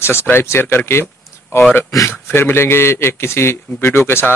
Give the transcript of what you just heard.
Subscribe, share करके, और फिर मिलेंगे एक किसी वीडियो के साथ।